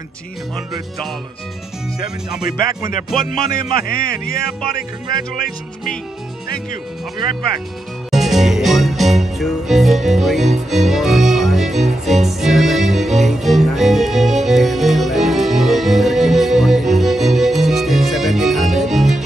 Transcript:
$1,700. I'll be back when they're putting money in my hand. Yeah, buddy. Congratulations, me. Thank you. I'll be right back. 1, 2, 3, 4, 5, 6, 7, 8, 9, 10, 11, 12, 13, 14, 15, 16, 1700.